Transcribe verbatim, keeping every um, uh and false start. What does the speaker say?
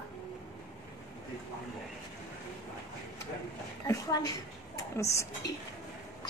Thôi khoan.